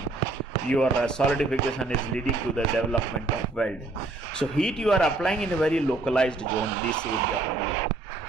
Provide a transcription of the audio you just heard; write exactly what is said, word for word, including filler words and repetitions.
Your uh, solidification is leading to the development of weld. So heat you are applying in a very localized zone, this area only.